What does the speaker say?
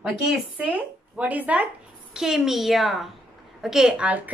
Okay, say, what is that? Chemia. Okay,